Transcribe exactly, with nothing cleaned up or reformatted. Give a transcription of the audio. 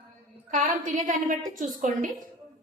కారం తినేదాన్ని బట్టి చూసుకోండి.